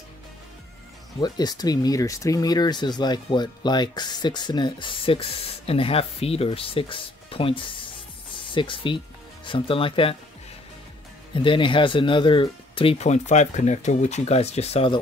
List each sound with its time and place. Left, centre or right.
1.2 s speech: centre
11.3 s speech: centre